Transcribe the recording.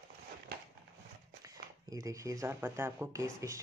ये देखिए, इस बार पता है आपको केस।